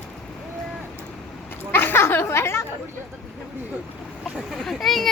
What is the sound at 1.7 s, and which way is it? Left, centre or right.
Speech, left.